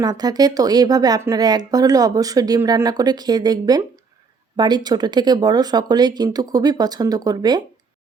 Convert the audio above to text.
না থাকে। তো এইভাবে আপনারা একবার হলেও অবশ্যই ডিম রান্না করে খেয়ে দেখবেন। বাড়ির ছোট থেকে বড় সকলেই কিন্তু খুবই পছন্দ করবে।